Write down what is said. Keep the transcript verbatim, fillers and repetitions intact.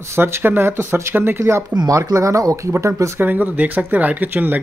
Search करना है। तो सर्च करने के लिए आपको मार्क लगाना, okay button press करेंगे तो देख सकते हैं राइट के चिन्ह लग।